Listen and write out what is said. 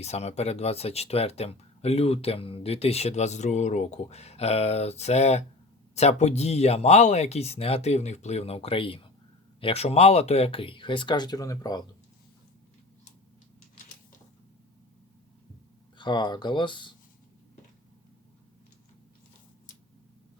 Саме перед 24 лютим 2022 року, ця подія мала якийсь негативний вплив на Україну? Якщо мала, то який? Хай скажуть руни правду. Хагалас.